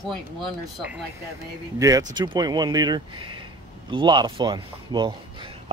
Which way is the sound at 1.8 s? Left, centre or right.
Centre.